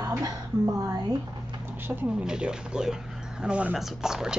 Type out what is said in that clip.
Actually, I think I'm going to do it with glue. I don't want to mess with the score tape.